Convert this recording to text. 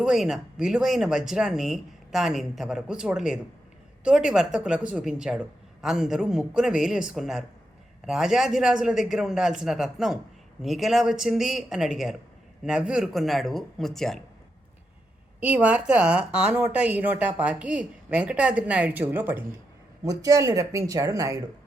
బరువైన విలువైన వజ్రాన్ని తానింతవరకు చూడలేదు. తోటి వర్తకులకు చూపించాడు. అందరూ ముక్కున వేలేసుకున్నారు. రాజాధిరాజుల దగ్గర ఉండాల్సిన రత్నం నీకెలా వచ్చింది అని అడిగారు. నవ్వి ఊరుకున్నాడు ముత్యాలు. ఈ వార్త ఆ నోటా ఈ నోటా పాకి వెంకటాద్రి నాయుడు చెవిలో పడింది. ముత్యాల్ని రప్పించాడు నాయుడు.